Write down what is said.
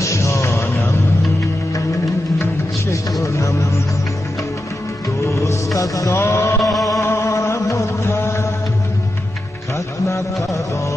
نشانم چه کنم؟ دوستت دارم و ترکت نتوانم.